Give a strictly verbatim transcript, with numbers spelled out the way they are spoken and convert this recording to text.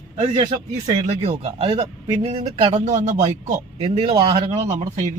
അതിനുശേഷം ഈ സൈഡിലേക്ക് നോക്കുക. അതായത് പിന്നിൽ നിന്ന് കടന്നു വന്ന ബൈക്കോ എന്തെങ്കിലും വാഹനങ്ങളോ നമ്മുടെ സൈഡിൽ.